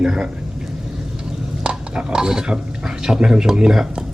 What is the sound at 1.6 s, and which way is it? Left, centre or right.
Speech, right.